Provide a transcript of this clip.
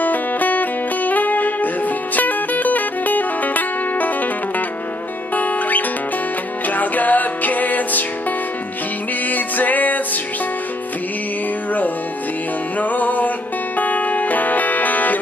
Every tear. Child got cancer and he needs answers. Fear of the unknown.